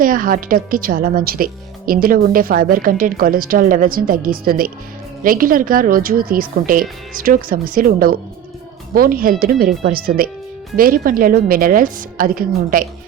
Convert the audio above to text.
Heart అటాక్కి చాలా మంచిది. ఇందులో ఉండే fibre content cholesterol లెవెల్స్ని తగ్గిస్తుంది. రెగ్యులర్గా రోజు తీసుకుంటే స్ట్రోక్ సమస్యలు ఉండవు. బోన్ హెల్త్ను మెరుగుపరుస్తుంది. బేరి పండ్లలో మినరల్స్ అధికంగా ఉంటాయి.